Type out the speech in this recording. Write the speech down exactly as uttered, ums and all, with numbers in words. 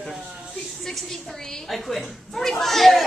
Sixty-three. I quit. Forty-five.